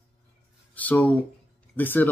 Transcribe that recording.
So they said